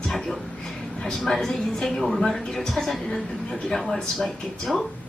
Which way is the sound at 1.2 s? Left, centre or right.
Centre.